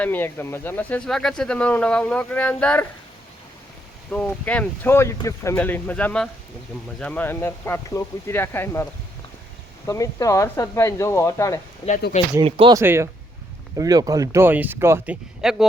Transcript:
અમે એકદમ મજામાં છે. સ્વાગત છે તમારું નવા વ્લોગની અંદર. તો કેમ છો યુટ્યુબ ફેમિલી? મજામાં? એકદમ મજામાં. અમે કાટલો કૂતરી ખાય મારો. તો મિત્રો, હર્ષદભાઈ જોવો અટાણે. એટલે તું કઈ ઝીણકો છે, એવડો ઘલઢો હિસકો હતી એક.